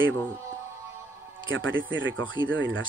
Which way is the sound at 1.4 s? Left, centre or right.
Right.